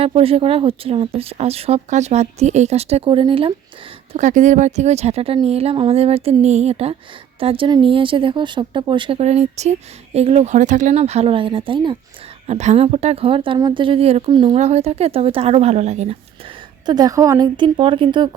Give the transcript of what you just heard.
আর পরিষ্কার করা হচ্ছিলো না, তো আজ সব কাজ বাদ দিয়ে এই কাজটা করে নিলাম। তো কাকিদের বাড়ি থেকে ওই ঝাঁটাটা নিয়ে এলাম, আমাদের বাড়িতে নেই এটা, তার জন্য নিয়ে এসে দেখো সবটা পরিষ্কার করে নিচ্ছি। এগুলো ঘরে থাকলে না ভালো লাগে না, তাই না? আর ভাঙা ফোটা ঘর, তার মধ্যে যদি এরকম নোংরা হয়ে থাকে তবে তো আরও ভালো লাগে না। তো দেখো অনেক দিন পর কিন্তু।